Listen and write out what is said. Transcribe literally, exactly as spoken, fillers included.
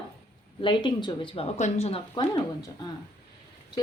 Lighting చూపించు బాబా, కొంచెం తప్పుకొని నువ్వు కొంచెం. ఆ.